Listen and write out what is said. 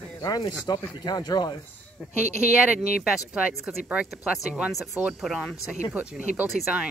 Only stop if you can't drive. He added new bash plates because he broke the plastic ones that Ford put on, so he built his own.